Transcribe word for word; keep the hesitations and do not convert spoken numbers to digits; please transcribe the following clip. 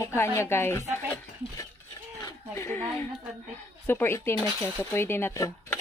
Mukha niya, guys. Nagpinahin na sante. Super itim na siya. So, pwede na to.